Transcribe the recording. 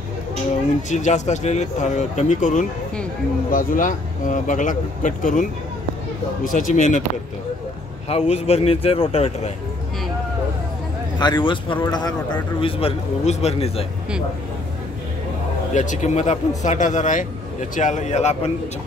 उंची जास्त असलेले कमी करून बाजूला बगला कट करून ऊसाची मेहनत करतो. हा ऊस भरणीचा रोटावेटर आहे. हा रिव्हर्स फॉरवर्ड हा रोटावेटर ऊस भरणीचा आहे. याची किंमत आपण 60,000 आहे. याला आपण.